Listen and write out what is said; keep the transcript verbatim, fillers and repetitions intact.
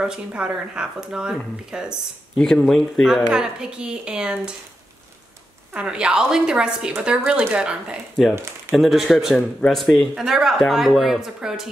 Protein powder and half with not, mm-hmm. because you can link the. uh, I'm kind of picky and I don't. Yeah, I'll link the recipe, but they're really good, aren't they? Yeah, in the description, recipe. And they're about five down below. grams of protein.